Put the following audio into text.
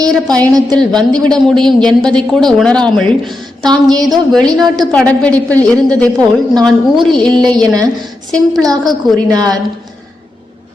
நேர பயணத்தில் வந்துவிட முடியும் என்பதை கூட உணராமல் தாம் ஏதோ வெளிநாட்டு படப்பிடிப்பில் இருந்ததை போல் நான் ஊரில் இல்லை என சிம்பிளாக கூறினார்.